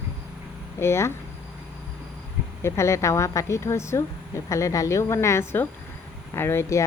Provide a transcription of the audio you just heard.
এয়া এইফালে টাৱা পাতি থৈছোঁ, এইফালে দালিও বনাই আছোঁ। আৰু এতিয়া।